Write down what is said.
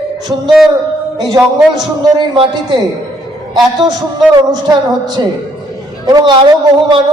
সুন্দর এই জঙ্গল সুন্দরীর মাটিতে এত সুন্দর অনুষ্ঠান হচ্ছে এবং আরও বহু মানুষ।